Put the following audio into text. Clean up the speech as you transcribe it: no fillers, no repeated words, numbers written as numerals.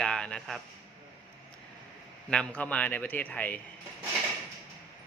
กานะครับ นำเข้ามาในประเทศไทย